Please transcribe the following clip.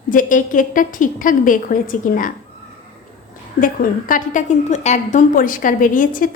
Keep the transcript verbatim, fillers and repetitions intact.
যে এই কেকটা ঠিকঠাক বেক হয়েছে কিনা। দেখুন, কাঠিটা কিন্তু একদম পরিষ্কার বেরিয়েছে।